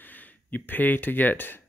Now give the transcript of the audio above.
You pay to get